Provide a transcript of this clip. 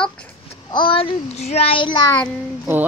On dry land. Oh.